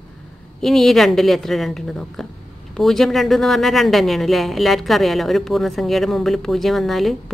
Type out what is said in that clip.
ഇനി ഈ രണ്ടിൽ എത്ര രണ്ടുണ്ട് നോക്കുക. 0 2 എന്ന് പറഞ്ഞാൽ 2 തന്നെയാണ് അല്ലേ? എല്ലാവർക്കും അറിയാലോ, ഒരു പൂർണ്ണസംഖ്യയുടെ മുമ്പിൽ 0 വന്നാൽ.